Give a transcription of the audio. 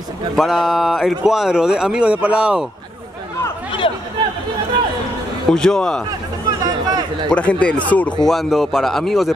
Para el cuadro de Amigos de Palao. Ulloa. Pura gente del sur jugando para Amigos de